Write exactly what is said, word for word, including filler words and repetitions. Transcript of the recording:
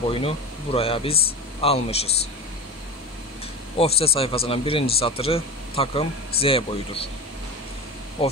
Boyunu buraya biz almışız. Ofset sayfasının birinci satırı takım Z boyudur.